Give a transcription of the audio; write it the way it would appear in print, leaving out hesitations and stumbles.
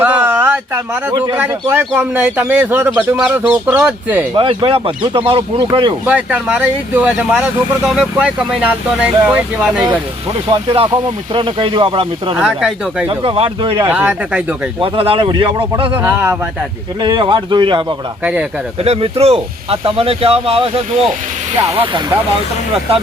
બસ તાર મારા છોકરાની કોઈ કોમ નહીં, તમે છો તો બધું મારો છોકરો જ છે. બસ ભાઈ, આ બધું તમારું પૂરું કર્યું. બસ તાર મારે એ જ જોવે છે. મારા છોકરો તો અમે કોઈ કમાઈને હાલતો નહીં, કોઈ સેવા નહીં કરે. થોડી શાંતિ રાખો, હું મિત્રને કહી દઉં, આપણા મિત્રને. હા, કહી દો, કહી દો. કેમ કે વાટ જોઈ રહ્યા છે. હા, તો કહી દો, કહી દો. પોતરા દાડે વિડીયો આપણો પડે છે ને, હા, વાત સાચી. એટલે એ વાટ જોઈ રહ્યા છે બાપડા. કરે કરે. એટલે મિત્રો, આ તમને કહેવામાં આવે છે, જુઓ કે આવા કંઢા બાવતરના રસ્તા.